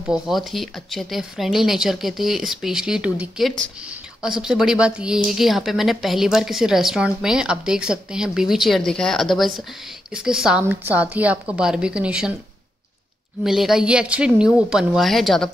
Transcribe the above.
बहुत ही अच्छे थे, फ्रेंडली नेचर के थे, specially to the kids. और सबसे बड़ी बात ये है कि यहाँ पे मैंने पहली बार किसी रेस्टोरेंट में, आप देख सकते हैं, बेबी चेयर दिखा है, अदरवाइज इसके साथ ही आपको बारबेक्यू नेशन मिलेगा। ये actually new open हुआ है, ज़्यादा।